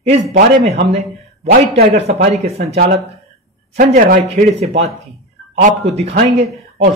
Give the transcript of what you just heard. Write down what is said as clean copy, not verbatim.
इस बारे में हमने white tiger safari के संचालक संजय रायखेड़े से बात की, आपको दिखाएंगे और